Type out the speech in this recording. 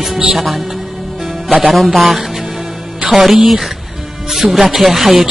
می‌شوند و در آن وقت تاریخ صورت.